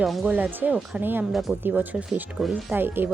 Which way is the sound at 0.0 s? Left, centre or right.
Centre.